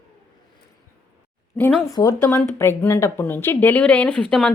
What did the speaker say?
నేను 4th month pregnant అప్పటి నుంచి డెలివరీ అయిన 5th month.